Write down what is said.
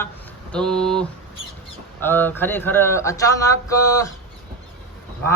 તો ખરેખર અચાનક.